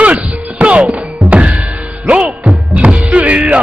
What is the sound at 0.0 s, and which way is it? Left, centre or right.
Music, right.